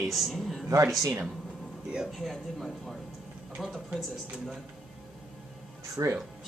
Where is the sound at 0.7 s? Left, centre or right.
Right.